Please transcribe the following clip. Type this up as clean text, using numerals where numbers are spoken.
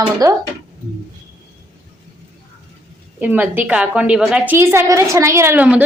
ಮುದ್ದು, ಇಲ್ಲಿ ಮಧ್ಯಕ್ಕೆ ಹಾಕೊಂಡು ಇವಾಗ ಚೀಸ್ ಹಾಕಿದ್ರೆ ಚೆನ್ನಾಗಿರಲ್ವ ಮುದ್ದು?